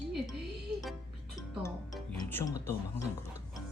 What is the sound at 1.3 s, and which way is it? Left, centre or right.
Speech, centre.